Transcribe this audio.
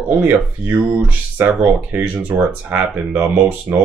Only a few, several occasions where it's happened. Most